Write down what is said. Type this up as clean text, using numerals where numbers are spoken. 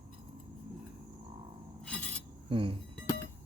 อืม